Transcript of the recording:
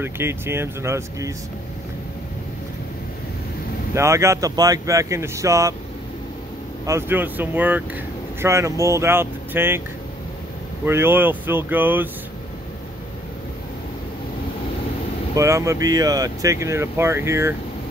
The KTMs and Huskies. Now I got the bike back in the shop. I was doing some work trying to mold out the tank where the oil fill goes. But I'm gonna be taking it apart here.